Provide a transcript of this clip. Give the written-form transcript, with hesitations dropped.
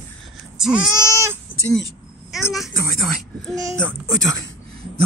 Тянись, тянись. Давай, давай. Давай, вот так.